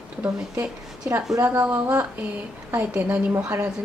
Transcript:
とどめて、こちら裏側は、あえて何も貼らず。